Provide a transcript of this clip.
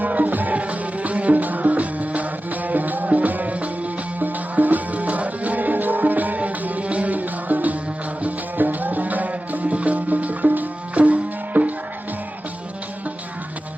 (no speech)